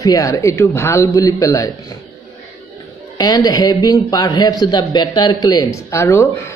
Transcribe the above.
Fair, এইটো ভাল বুলি পেলাই, and having perhaps the better claims, আৰু।